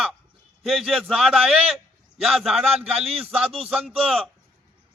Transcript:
हे जे झाड आहे, या झाडांखाली साधू संत.